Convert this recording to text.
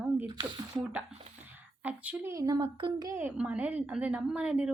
ಹಂಗಿತ್ತು ಊಟ. ಆ್ಯಕ್ಚುಲಿ ನಮ್ಮ ಅಕ್ಕಂಗೆ ಮನೇಲಿ, ಅಂದರೆ ನಮ್ಮ ಮನೇಲಿರೋ.